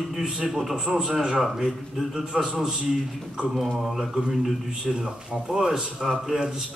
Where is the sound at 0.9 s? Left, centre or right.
Centre.